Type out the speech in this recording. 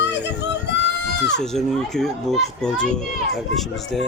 Bütün sezonun yükü bu futbolcu kardeşimizde.